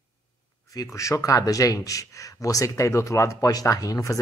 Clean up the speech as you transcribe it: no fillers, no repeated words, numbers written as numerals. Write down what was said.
Fico chocada, gente. Você que tá aí do outro lado pode estar rindo, fazendo.